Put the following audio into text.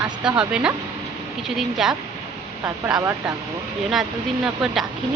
আসতে হবে না, কিছুদিন যাক, তারপর আবার ডাকবো। ওই জন্য এতদিন একবার ডাকিনি।